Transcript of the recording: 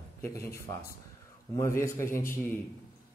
O que que a gente faz? Uma vez que a gente